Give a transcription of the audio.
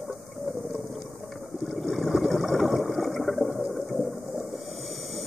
(no speech)